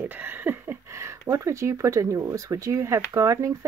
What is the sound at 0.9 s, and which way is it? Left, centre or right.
Speech, right.